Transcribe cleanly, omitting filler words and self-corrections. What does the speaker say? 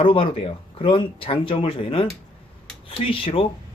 바로바로 돼요. 그런 장점을 저희는 스위치로.